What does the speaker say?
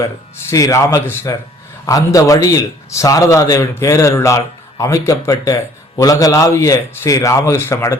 ஸ்ரீ ராமகிருஷ்ணர். அந்த வழியில் சாரதாதேவின் பேரருளால் அமைக்கப்பட்ட உலகளாவிய ஸ்ரீ ராமகிருஷ்ண மடத்தை.